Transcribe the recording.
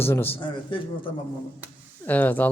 Evet, hiç unutamam onu. Evet.